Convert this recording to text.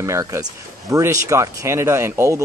Americas. British got Canada and all the